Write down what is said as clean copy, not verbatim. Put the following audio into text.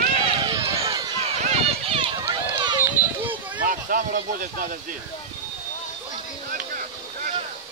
Макс, сам работать надо здесь.